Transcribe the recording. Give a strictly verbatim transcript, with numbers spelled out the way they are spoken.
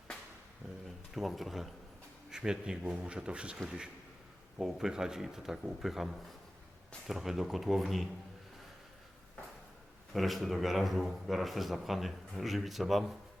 Tu mam trochę śmietnik, bo muszę to wszystko gdzieś poupychać i to tak upycham trochę do kotłowni, resztę do garażu. Garaż też zapchany, żywicę mam.